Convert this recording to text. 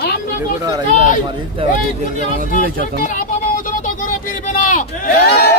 আমরা বলতে চাই, এই খুনি হাসিনা সরকার আপামর জনতা ঘরে ফিরবে না।